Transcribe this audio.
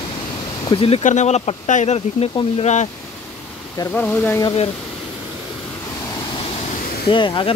खुजली करने वाला पट्टा इधर दिखने को मिल रहा है, गड़बड़ हो जाएगा फिर ये अगर।